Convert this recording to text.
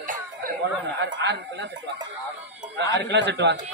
6 kilo set வா. 6 kilo set வா.